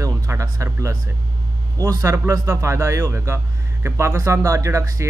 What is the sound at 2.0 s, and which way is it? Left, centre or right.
Speech, right.